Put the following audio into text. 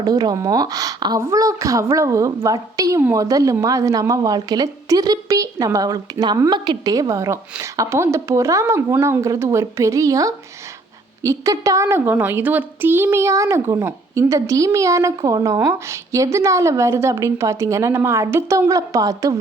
படுறோமோ அவ்வளோக்கு அவ்வளவு வட்டியும் முதலுமா அது நம்ம வாழ்க்கையில் திருப்பி நம்மக்கிட்டே வரும். அப்போது இந்த பொறாமை குணங்கிறது ஒரு பெரிய இக்கட்டான குணம், இது ஒரு தீமையான குணம். இந்த தீமையான குணம் எதனால வருது அப்படின்னு பார்த்தீங்கன்னா, நம்ம அடுத்தவங்கள பார்த்து.